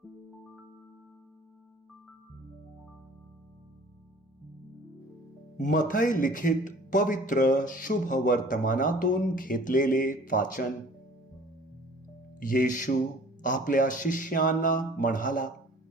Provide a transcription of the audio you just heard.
मथय लिखित पवित्र शुभवर्तमानातून घेतलेले वाचन. येशू आपल्या शिष्यांना म्हणाला.